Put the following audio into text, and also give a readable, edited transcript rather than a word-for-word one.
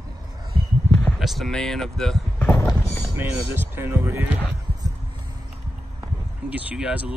That's the man of this pen over here. And get you guys a little.